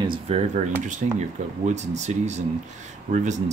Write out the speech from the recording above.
Is very, very interesting. You've got woods and cities and rivers and